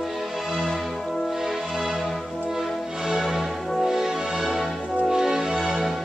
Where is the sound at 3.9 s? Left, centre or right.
Centre.